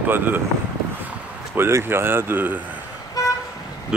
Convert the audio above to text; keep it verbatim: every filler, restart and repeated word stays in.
Pas de... Vous voyez qu'il n'y a rien de, de